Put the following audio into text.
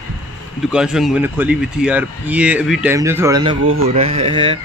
दुकान शुकान मैंने खोली हुई थी यार। ये अभी टाइम जो थोड़ा ना वो हो रहा है।